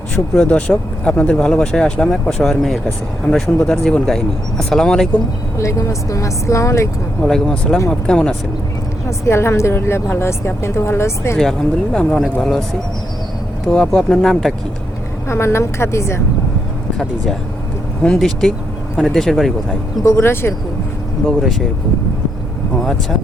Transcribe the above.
সুপ্রিয় দর্শক, আপনাদের ভালোবাসায় আসলাম এক অসহায় মেয়ের কাছে। আমরা শুনবো তার জীবন কাহিনী। আসসালামু আলাইকুম। ওয়ালাইকুম আসসালাম। আসসালামু আলাইকুম। ওয়ালাইকুম আসসালাম। আপনি কেমন আছেন? আছি আলহামদুলিল্লাহ ভালো আছি। আপনি তো ভালো আছেন? জি আলহামদুলিল্লাহ, আমরা অনেক ভালো আছি। তো আপু, আপনার নামটা কি? আমার নাম খাদিজা। খাদিজা। হোম ডিস্ট্রিক্ট মানে দেশের বাড়ি কোথায়? বগুড়া শেরপুর। বগুড়া শেরপুর। ও আচ্ছা।